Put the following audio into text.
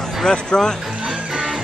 Restaurant.